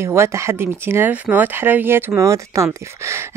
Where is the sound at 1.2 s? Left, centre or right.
Right.